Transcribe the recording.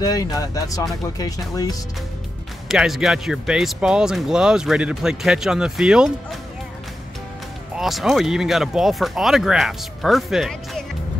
Not at that Sonic location at least. You guys got your baseballs and gloves ready to play catch on the field? Oh, yeah. Awesome. Oh, you even got a ball for autographs. Perfect.